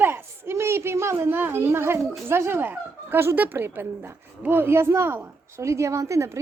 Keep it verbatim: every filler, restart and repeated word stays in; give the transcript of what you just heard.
Пес. І ми її піймали на, на га- заживе. Кажу, де припинда? Бо я знала, що Лідія Валентина.